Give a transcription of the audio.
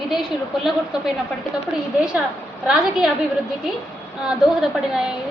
విదేశీయులు కొల్లగొట్టుకుపోయినప్పటికప్పుడు ఈ దేశ రాజకీయ అభివృద్ధికి దోహదపడిన.